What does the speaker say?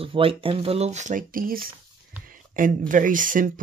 White envelopes like these, and very simple.